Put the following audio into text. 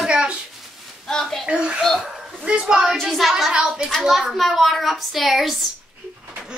Gosh. Okay. This water does not help. It's I left my water upstairs.